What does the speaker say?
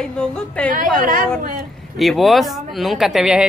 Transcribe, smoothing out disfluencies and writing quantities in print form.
Ay, no, no tengo valor. ¿Y vos nunca te habías